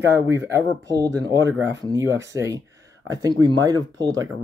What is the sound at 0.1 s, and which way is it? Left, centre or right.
Speech, centre.